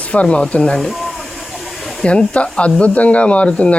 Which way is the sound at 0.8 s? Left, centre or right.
Centre.